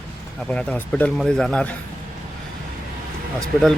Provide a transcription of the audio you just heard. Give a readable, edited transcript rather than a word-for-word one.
आपण आता हॉस्पिटलमध्ये जाणार. हॉस्पिटल.